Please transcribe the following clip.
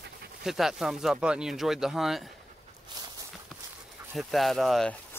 Hit that thumbs up button you enjoyed the hunt. Hit that